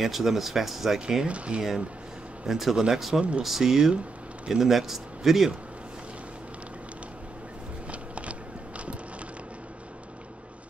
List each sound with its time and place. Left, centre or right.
0.0 s speech: centre
1.2 s speech: right
2.4 s speech: centre
3.2 s speech: right
3.4 s speech: centre
7.9 s a sound: right